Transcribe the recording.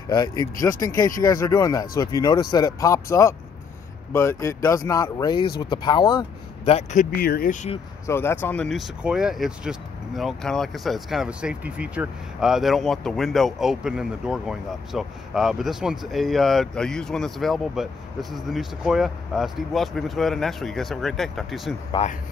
Just in case you guys are doing that. So if you notice that it pops up, but it does not raise with the power, that could be your issue. So that's on the new Sequoia. It's just, you know, kind of like I said, it's kind of a safety feature. They don't want the window open and the door going up. So, but this one's a used one that's available, but this is the new Sequoia. Steve Welch, Beaman Toyota Nashville. You guys have a great day. Talk to you soon. Bye.